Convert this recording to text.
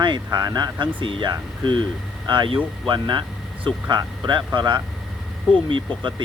ให้ฐานะทั้งสี่อย่าง คือ อายุ วรรณะ สุขะ และพละ ผู้มีปกติ